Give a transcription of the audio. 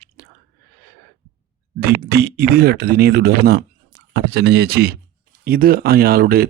ദീപ്തി ഇത് കേട്ടതിനെ തുടർന്ന്, അർച്ചന ചേച്ചി, ഇത് അയാളുടെ